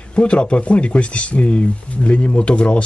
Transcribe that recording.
Purtroppo alcuni di questi legni molto grossi